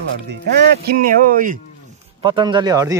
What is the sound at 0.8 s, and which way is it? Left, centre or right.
Speech, right.